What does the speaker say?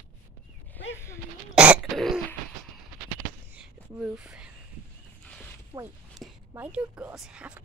Wait for me. Roof. Wait, why do girls have